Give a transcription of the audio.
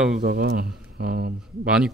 많이.